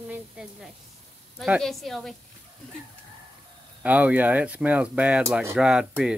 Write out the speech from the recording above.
Fermented rice. But Jesse always. Oh yeah, it smells bad like dried fish.